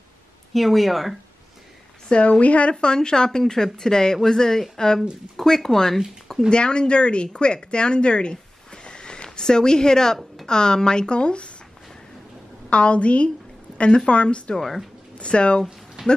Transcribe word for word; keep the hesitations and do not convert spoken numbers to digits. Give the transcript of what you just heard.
Here we are. So we had a fun shopping trip today. It was a, a quick one, down and dirty, quick, down and dirty. So we hit up uh, Michael's, Aldi, and the farm store. So look.